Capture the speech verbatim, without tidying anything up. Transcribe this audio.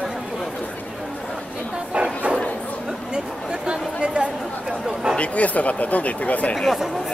リクエストがあったらどんどん言ってくださいね。